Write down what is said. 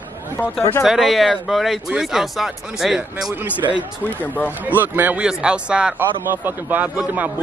Protest. Tell they ass, bro. They tweaking. We is outside. Let me see that, man. Let me see that. They tweaking, bro. Look, man, we is outside. All the motherfucking vibes. Look at my boy.